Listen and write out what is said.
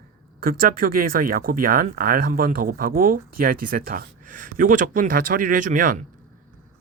극좌표계에서의 Jacobian R 한 번 더 곱하고 dr d세타, 요거 적분 다 처리를 해주면.